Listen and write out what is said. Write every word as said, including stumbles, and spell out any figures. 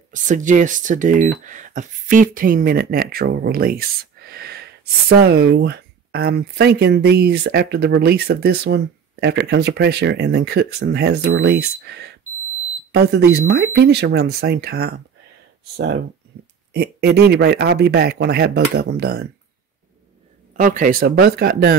Suggests to do a fifteen minute natural release. So I'm thinking these, after the release of this one, after it comes to pressure and then cooks and has the release, both of these might finish around the same time. So at any rate, I'll be back when I have both of them done. Okay, so both got done.